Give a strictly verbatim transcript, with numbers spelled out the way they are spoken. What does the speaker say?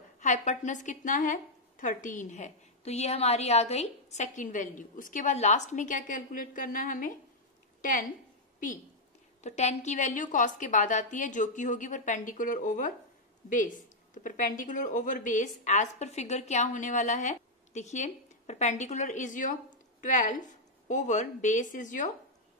Hypotenuse कितना है? Thirteen है। तो ये हमारी आ गई सेकंड वैल्यू। उसके बाद लास्ट में क्या कैलकुलेट करना है हमें? Ten P. तो टेन की वैल्यू कॉस के बाद आती है, जो कि होगी perpendicular over base. तो perpendicular over base as per figure क्या होने वाला है? देखिए, perpendicular is your twelve over base is your।